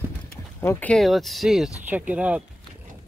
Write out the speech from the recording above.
Okay, let's see. Let's check it out.